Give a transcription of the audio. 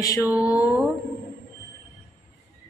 શું?